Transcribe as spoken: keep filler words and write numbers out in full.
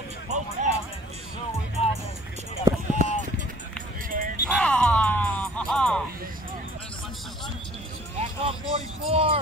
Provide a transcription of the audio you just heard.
Back up forty-four.